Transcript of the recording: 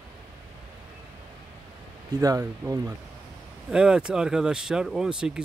Bir daha olmadı. Evet arkadaşlar, 18.